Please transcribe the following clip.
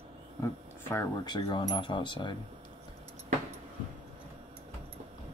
Oop, fireworks are going off outside.